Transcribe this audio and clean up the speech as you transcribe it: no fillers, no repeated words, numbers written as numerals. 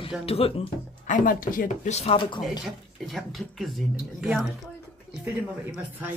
Drücken. Einmal hier, bis Farbe kommt. Ich hab einen Tipp gesehen im Internet. Ja. Ich will dir mal eben was zeigen.